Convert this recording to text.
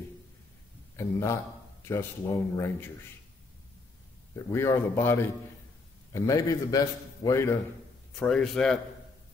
and not just lone rangers. That we are the body, and maybe the best way to phrase that